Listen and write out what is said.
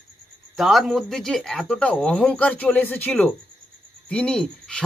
তার মধ্যে যে এতটা অহংকার চলে এসেছিল, তিনি।